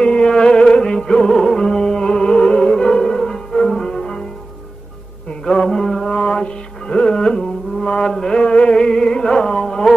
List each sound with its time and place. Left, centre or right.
0.0 s music: left
5.4 s music: left